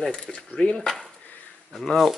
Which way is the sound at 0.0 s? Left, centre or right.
Centre.